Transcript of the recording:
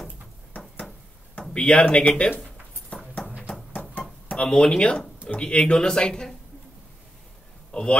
Br negative, ammonia, क्योंकि एक donor site है।